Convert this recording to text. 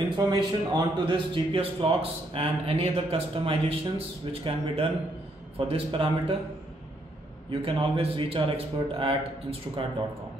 Information onto this GPS clocks and any other customizations which can be done for this parameter, you can always reach our expert at instrukart.com.